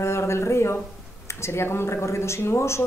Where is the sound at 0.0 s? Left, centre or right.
Left.